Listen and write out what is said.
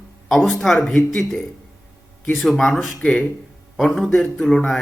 অবস্থার ভিত্তিতে কিছু মানুষকে অন্যদের তুলনায়।